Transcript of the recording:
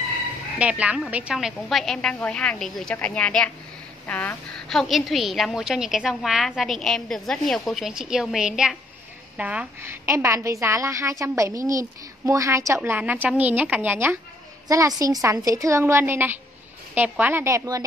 Đẹp lắm, ở bên trong này cũng vậy, em đang gói hàng để gửi cho cả nhà đấy ạ. Đó, hồng Yên Thủy là một trong những cái dòng hoa gia đình em được rất nhiều cô chú anh chị yêu mến đấy ạ. Đó, em bán với giá là 270.000, mua hai chậu là 500.000 nhé cả nhà nhé. Rất là xinh xắn dễ thương luôn đây này. Đẹp quá là đẹp luôn.